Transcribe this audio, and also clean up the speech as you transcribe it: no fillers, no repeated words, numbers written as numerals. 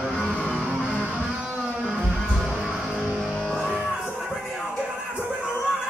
Somebody bring the old girl out for a bit of a run.